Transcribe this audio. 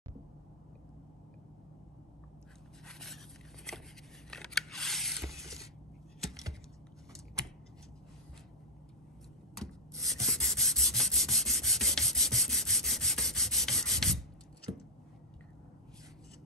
(no speech)